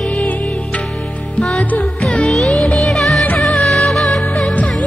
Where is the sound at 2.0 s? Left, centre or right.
Centre.